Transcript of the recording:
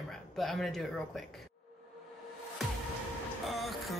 But I'm gonna do it real quick.